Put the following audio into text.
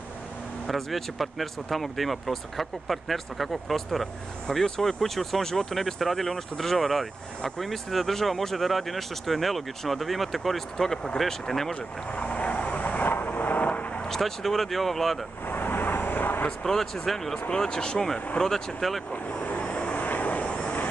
Razvijaće partnerstvo tamo gde ima prostor. Kakvog partnerstva, kakvog prostora? Pa vi u svojoj kući, u svom životu ne biste radili ono što država radi. Ako vi mislite da država može da radi nešto što je nelogično, a da vi imate korist od toga, pa grešite, ne možete. Šta će da uradi ova vlada? Rasprodaće zemlju, rasprodaće šume, prodaće Telekom.